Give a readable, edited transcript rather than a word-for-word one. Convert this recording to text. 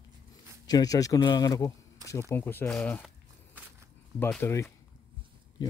Charge ko na lang ano ko, cellphone ko sa battery.